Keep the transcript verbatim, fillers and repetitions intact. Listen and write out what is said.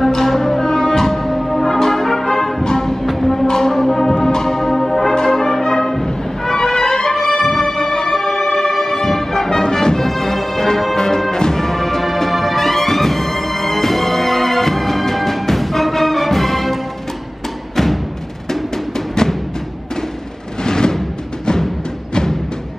(no speech)